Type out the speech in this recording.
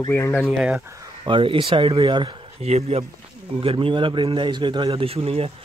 कोई अंडा नहीं आया। और इस साइड पे यार ये भी अब गर्मी वाला परिंदा है, इसका इतना ज़्यादा इशू नहीं है।